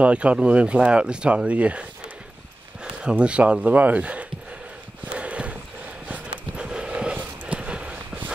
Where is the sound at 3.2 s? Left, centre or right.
Right.